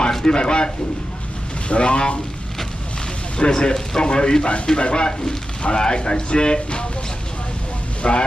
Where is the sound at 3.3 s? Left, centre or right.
Left.